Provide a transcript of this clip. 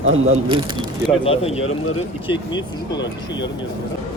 Anlamlı. Zaten yarımları iki ekmeği sucuk olarak düşün, yarım yarım yarım.